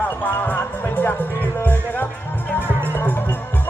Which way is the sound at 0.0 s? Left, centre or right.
Left.